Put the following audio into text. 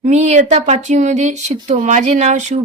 मी इयत्ता पाचवीमध्ये शिकतो. माझे नाव शिव.